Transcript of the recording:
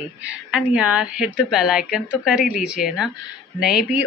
And यार hit the bell icon तो कर ही लीजिए ना, नए भी।